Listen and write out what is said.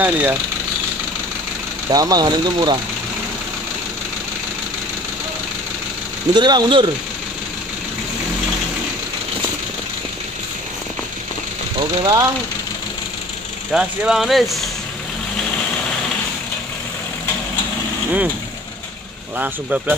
Ini ya. Gampang, hari itu murah. Mundur ya Bang, mundur. Oke Bang. Gas ya Bang Anis. Langsung bablas.